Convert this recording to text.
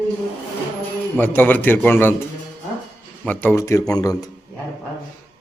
ಮತ್ತೊಬ್ರು ತೀರ್ಕೊಂಡ್ರಂತ, ಮತ್ತೊಬ್ರು ತೀರ್ಕೊಂಡ್ರಂತ. ಯಾರಪ್ಪ?